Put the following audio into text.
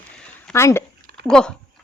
And go.